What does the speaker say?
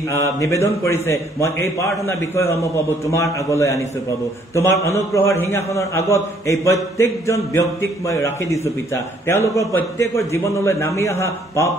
নিবেদন কৰিছে, মই এই প্ৰাৰ্থনা বিষয়সমূহ প্ৰভু তোমাৰ আগলৈ আনিছো। প্ৰভু, তোমাৰ অনুগ্ৰহৰ সিংহাসনৰ আগত এই প্ৰত্যেকজন ব্যক্তিক মই ৰাখি দিছো পিতা। তেওঁলোকৰ প্ৰত্যেকৰ জীৱনলৈ নামি অহা পাপ।